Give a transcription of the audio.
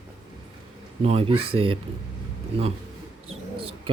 นอยพิเศษเนาะ